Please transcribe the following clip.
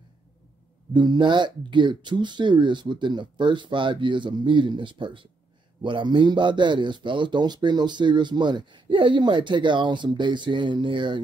Do not get too serious within the first 5 years of meeting this person. What I mean by that is, fellas, don't spend no serious money. Yeah, you might take out on some dates here and there.